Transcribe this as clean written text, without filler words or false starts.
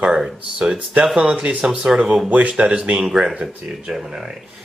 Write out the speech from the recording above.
Cards. So it's definitely some sort of a wish that is being granted to you, Gemini.